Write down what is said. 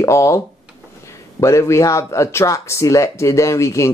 All. But if we have a track selected, then we can